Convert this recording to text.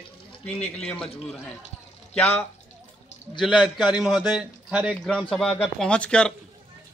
पीने के लिए मजबूर हैं। क्या जिला अधिकारी महोदय हर एक ग्राम सभा अगर पहुंचकर।